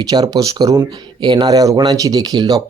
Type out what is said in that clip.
विचारपूस करून येणाऱ्या रुग्णांची देखील डॉ.